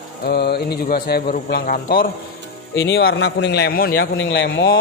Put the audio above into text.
Ini juga saya baru pulang kantor. Ini warna kuning lemon ya, kuning lemon.